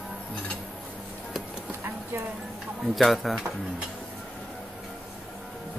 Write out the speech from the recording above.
Ăn chơi không? Ăn chơi thôi. Ừ.